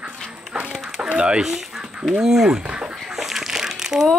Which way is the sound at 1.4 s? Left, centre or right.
Centre.